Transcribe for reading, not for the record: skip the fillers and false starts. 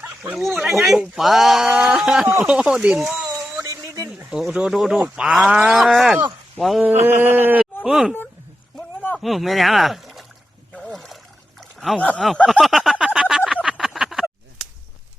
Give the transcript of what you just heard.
โอ้ อะไรไง โอ้ ปาด โอ้ ดิ้น โอ้ ดิ้น ดิ้น ดิ้น โอ้ โอ้ โอ้ โอ้ ปาด ว้าว โอ้ โอ้ แม่นหยังล่ะ เอา เอา